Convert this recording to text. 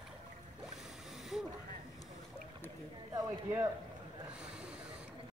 That wake you up.